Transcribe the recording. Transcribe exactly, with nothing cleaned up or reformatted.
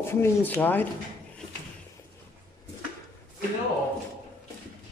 From the inside. You know.